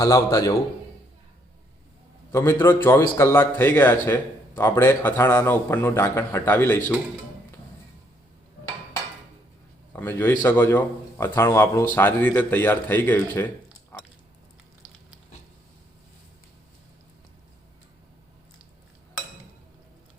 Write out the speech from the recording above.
હલાવતા જવું. તો મિત્રો, 24 કલાક થઈ ગયા છે, તો આપણે અથાણાના ઉપરનું ઢાંકણ હટાવી લઈશું. તમે જોઈ શકો છો, અથાણું આપણું સારી રીતે તૈયાર થઈ ગયું છે.